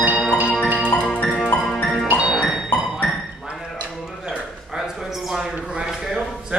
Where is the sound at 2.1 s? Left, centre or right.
Centre.